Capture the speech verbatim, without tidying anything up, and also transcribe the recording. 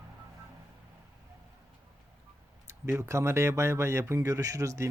Bir kameraya bay bay yapın, görüşürüz diyeyim.